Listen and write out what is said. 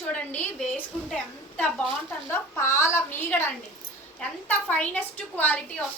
చూడండి, వేసుకుంటే ఎంత బాగుంటుందో, పాల మీగడండి, ఎంత ఫైనెస్ట్ క్వాలిటీ.